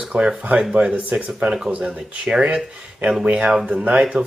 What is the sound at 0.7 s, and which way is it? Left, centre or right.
Speech, right.